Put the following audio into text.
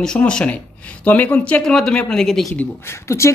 সমস্যা নেই। তো আমি এখন চেকের মাধ্যমে আপনাদেরকে দেখিয়ে দিব। তো চেক।